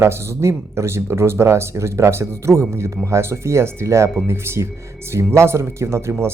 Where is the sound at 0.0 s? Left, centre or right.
Right.